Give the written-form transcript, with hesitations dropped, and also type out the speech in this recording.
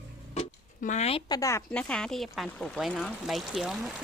ไม้ประดับนะคะ ที่ยายปานปลูกไว้เนาะใบเขียว